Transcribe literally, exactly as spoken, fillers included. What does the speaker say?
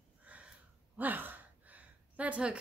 Wow, that took